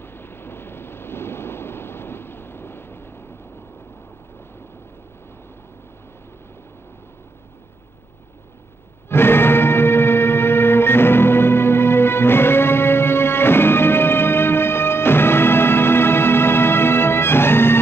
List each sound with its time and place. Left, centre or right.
0.0 s vehicle: left
9.1 s music: left